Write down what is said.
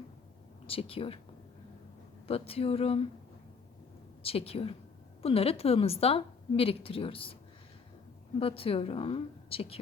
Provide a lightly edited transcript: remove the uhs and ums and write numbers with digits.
Çekiyorum. Batıyorum. Çekiyorum. Bunları tığımızda biriktiriyoruz. Batıyorum, çekiyorum.